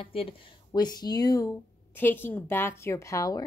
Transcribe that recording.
With you taking back your power.